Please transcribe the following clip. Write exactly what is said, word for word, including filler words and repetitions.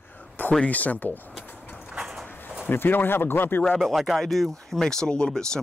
Pretty simple. And if you don't have a grumpy rabbit like I do, it makes it a little bit simpler.